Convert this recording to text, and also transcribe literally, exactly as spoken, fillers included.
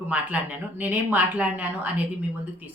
మాట్లాడినాను. నేనేం మాట్లాడినాను అనేది మీ ముందుకు.